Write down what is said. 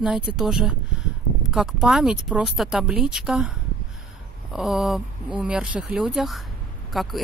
Знаете, тоже как память, просто табличка о умерших людях, как